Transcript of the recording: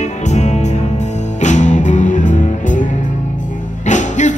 Here's